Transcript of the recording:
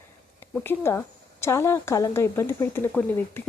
ముఖ్యంగా చాలా కాలంగా ఇబ్బంది పెడుతున్న కొన్ని వ్యక్తిగత